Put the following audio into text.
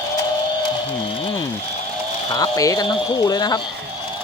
อื้อหือ ขาเป๋กันทั้งคู่เลยนะครับ